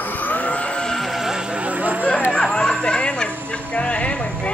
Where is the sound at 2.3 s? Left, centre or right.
Centre.